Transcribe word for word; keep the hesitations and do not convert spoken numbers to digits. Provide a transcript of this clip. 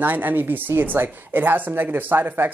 nine M E B C, it's like it has some negative side effects.